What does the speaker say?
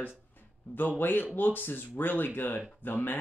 The way it looks is really good. The